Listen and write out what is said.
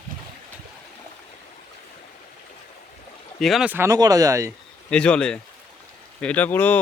এখানে স্নানও করা যায় এই জলে। এটা পুরো।